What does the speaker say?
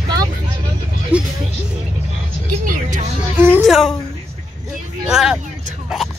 Give me your tongue. No. Give me your tongue.